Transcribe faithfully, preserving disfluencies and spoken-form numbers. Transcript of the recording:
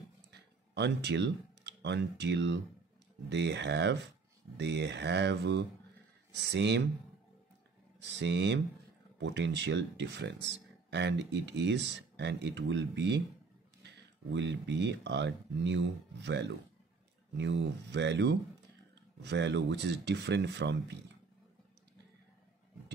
Until until they have they have same same potential difference, and it is and it will be will be a new value new value value which is different from B.